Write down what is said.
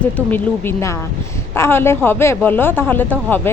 যে তুমি লুবি না, তাহলে হবে বলো? তাহলে তো হবে।